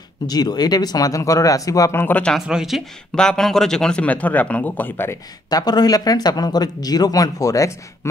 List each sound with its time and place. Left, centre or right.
0.3 s speech: left
2.0 s speech: left
2.3 s speech: centre
3.2 s speech: centre; by 5.2 s left
5.5 s speech: left